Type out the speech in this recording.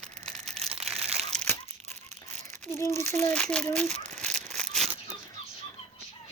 Birincisini açıyorum.